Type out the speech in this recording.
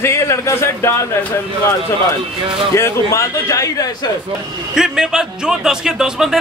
ये लड़का सर डाल रहा है सर माल सामान, ये देखो माल तो जा ही रहा है सर। फिर मेरे पास जो 10 के 10 बंदे।